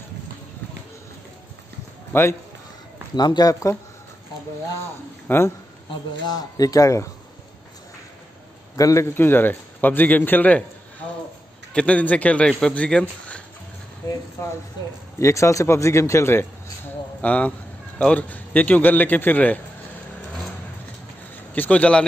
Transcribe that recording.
भाई नाम क्या है आपका? हाँ, ये क्या है, गन लेके क्यों जा रहे हैं? पबजी गेम खेल रहे? कितने दिन से खेल रहे हैं पबजी गेम? एक साल से। एक साल से पबजी गेम खेल रहे? हाँ। और ये क्यों गन लेके फिर रहे? किसको जलाने?